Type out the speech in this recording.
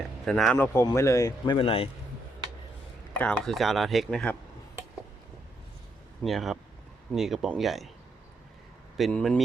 แต่น้ำเราพรมไว้เลยไม่เป็นไร กาวคือกาวลาเทคนะครับ เนี่ยครับ นี่กระป๋องใหญ่ เป็นมันมี